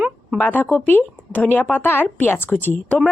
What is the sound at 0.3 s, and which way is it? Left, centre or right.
Speech, left.